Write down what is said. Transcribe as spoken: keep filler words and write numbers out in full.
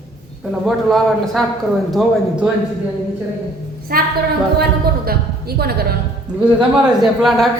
પેલા બોટલ આવે એટલે સાફ કરવાની, ધોવાની, ધોવાની સીધી આની નીચે રાખી. સાફ કરવાનું, ધોવાનું કોનું કામ? ઈ કોને કરવાનું? એ બધું તમારે જ છે પ્લાન્ટ.